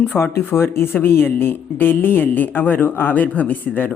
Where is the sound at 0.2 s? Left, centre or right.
Left.